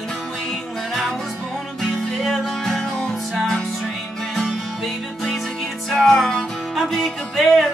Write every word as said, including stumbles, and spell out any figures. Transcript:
New England. I was born to be a fiddler and an old-time string band. Baby plays a guitar, I pick a bell.